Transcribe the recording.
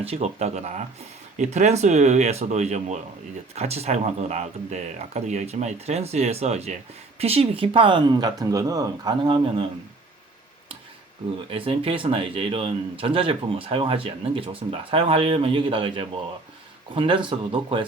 에너지가 없다거나 이 트랜스에서도 이제 뭐 이제 같이 사용하거나, 근데 아까도 이야기했지만 이 트랜스에서 이제 PCB 기판 같은 거는 가능하면은 그 SMPS나 이제 이런 전자제품을 사용하지 않는 게 좋습니다. 사용하려면 여기다가 이제 뭐 콘덴서도 넣고.